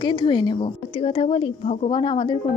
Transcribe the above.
ধুয়ে নেব। সত্যি কথা বলি, ভগবান আমাদের কোনো